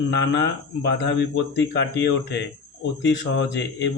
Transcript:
নানা বাধা বিপত্তি কাটিয়ে ওঠে অতি সহজে।